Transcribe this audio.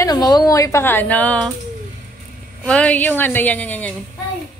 Ano mo, huwag mo ipakaano. Yung ano, yan, yan, yan, yan.